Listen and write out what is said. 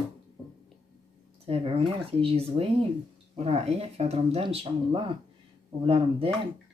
تابعوني راه تيجي زوين ورائع في هذا رمضان ان شاء الله وبلا رمضان.